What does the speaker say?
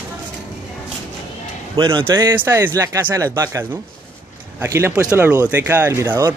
Bueno, entonces esta es la casa de las vacas, ¿no? Aquí le han puesto la ludoteca del mirador.